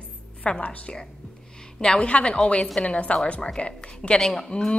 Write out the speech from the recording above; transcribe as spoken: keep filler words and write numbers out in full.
From last year. Now, we haven't always been in a seller's market, getting